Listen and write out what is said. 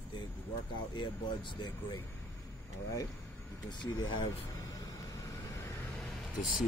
The workout earbuds, they're great. All right, you can see they have, you can see.